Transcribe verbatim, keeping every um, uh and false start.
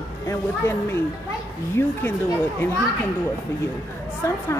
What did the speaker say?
and within me. You can do it, and he can do it for you. Sometimes.